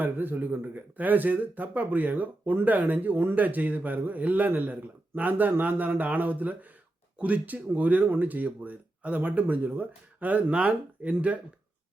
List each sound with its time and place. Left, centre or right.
0.0 s speech: right